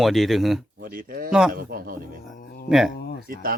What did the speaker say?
หัวดีถึง หัวดีแท้ เนาะ แต่ว่าพ้องเฮานี่แหม เนี่ย ติดตาม